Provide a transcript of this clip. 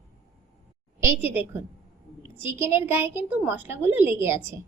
এই যে দেখুন, চিকেনের গায়ে কিন্তু মশলাগুলো লেগে আছে।